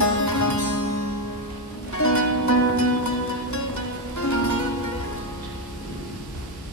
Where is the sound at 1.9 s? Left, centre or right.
Left.